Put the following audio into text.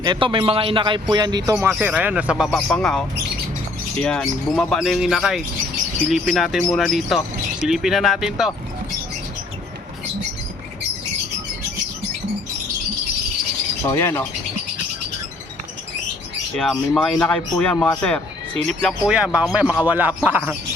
Ito, may mga inakay po yan dito mga sir. Ayan, nasa baba pa nga oh. Ayan, bumaba na yung inakay. Silipin natin muna dito. Silipin na natin to. So, yan oh. Ayan, may mga inakay po yan mga sir. Silip lang po yan, baka may makawala pa.